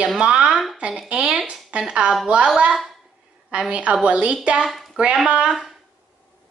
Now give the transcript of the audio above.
A mom, an aunt, an abuela, I mean abuelita, grandma.